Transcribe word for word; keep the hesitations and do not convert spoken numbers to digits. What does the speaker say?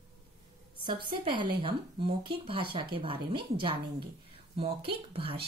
सबसे पहले हम मौखिक भाषा के बारे में जानेंगे। मौखिक भाषा।